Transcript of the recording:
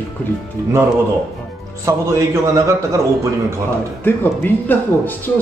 っくりっていう。なるほど。さほど影響がなかったからオープニングが変わったと。はい、っていうかみんなの視聴